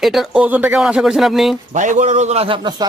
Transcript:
এটার ওজনটা কেমন আশা করছেন আপনি? ভাই, গরুর ওজন আছে আপনার।